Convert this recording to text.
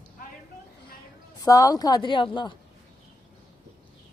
Hayırlı olsun, hayırlı olsun. Sağ ol Kadriye abla.